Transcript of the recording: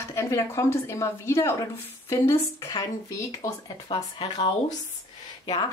Entweder kommt es immer wieder oder du findest keinen Weg aus etwas heraus. Ja,